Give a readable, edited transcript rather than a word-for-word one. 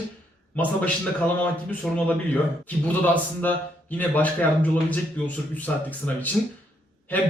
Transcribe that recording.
Masa başında kalamamak gibi sorun olabiliyor. Ki burada da aslında yine başka yardımcı olabilecek bir unsur 3 saatlik sınav için. Hem